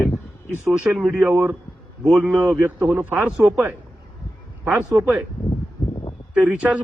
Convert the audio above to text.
की सोशल मीडियावर बोलणं, व्यक्त होणं फार सोपं आहे, फार सोपं आहे. ते रिचार्ज.